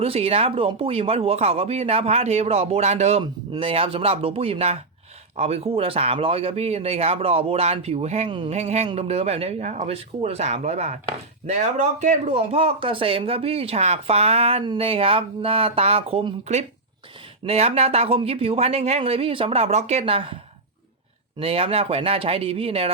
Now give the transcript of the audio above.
ฤาษีนะหลวงปู่อิ่มวัดหัวเข่ากับพี่นะพระเทพหล่อโบราณเดิมนะครับสำหรับหลวงปู่อิ่มนะ เอาไปคู่ละ300ครับพี่นะครับหล่อโบราณผิวแห้งแห้งแห้งเดิมๆแบบนี้พี่นะเอาไปคู่ละ300 บาทนะครับล็อกเก็ตหลวงพ่อเกษมครับพี่ฉากฟ้านะครับหน้าตาคมกริบ นะครับหน้าตาคมกริบผิวพรรณแห้งๆเลยพี่สำหรับล็อกเก็ตนะ นะครับหน้าแขวนหน้าใช้ดีพี่ใน